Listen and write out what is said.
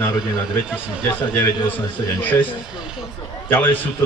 Narodená 2010 9876. Ďalej sú to